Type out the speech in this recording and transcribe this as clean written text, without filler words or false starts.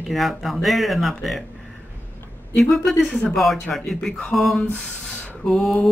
Check it out down there and up there. If we put this as a bar chart, it becomes so